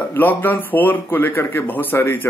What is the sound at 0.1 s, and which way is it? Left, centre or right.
Speech, left.